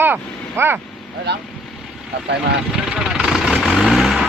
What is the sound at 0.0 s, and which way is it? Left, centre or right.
Vehicle, right.